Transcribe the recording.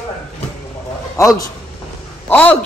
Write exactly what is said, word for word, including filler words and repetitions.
Ogs! Ogs!